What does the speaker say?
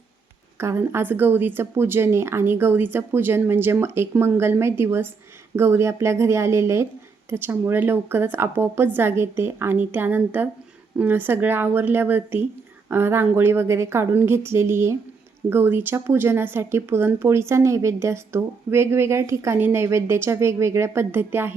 कारण आज गौरीचं पूजन आहे आणि गौरीचं पूजन म्हणजे एक मंगलमय दिवस. गौरी आपल्या घरी आलेले आहेत, त्याच्यामुळे लवकरच आपोआपच जाग येते. आणि त्यानंतर सगळं आवरल्यावरती रांगोळी वगैरे काढून घेतलेली आहे. गौरीच्या पूजनासाठी पुरणपोळीचा नैवेद्य असतो. वेगवेगळ्या ठिकाणी नैवेद्याच्या वेगवेगळ्या पद्धती आहेत.